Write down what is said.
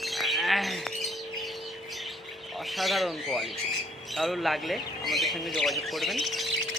অসাধারণ কোয়ালিটি। কারোর লাগলে আমাদের সঙ্গে যোগাযোগ করবেন।